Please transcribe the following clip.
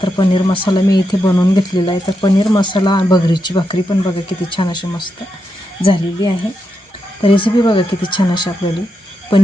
तर पनीर मसाला मी इथे बनवून घेतलेला आहे. तर पनीर मसाला, भगरीची भाकरी पण बघा किती छान अशी मस्त झालेली आहे. तर रेसिपी बघा किती छान अशी आपल्याला.